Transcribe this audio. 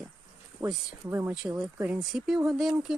Ось вимочили корінці півгодинки.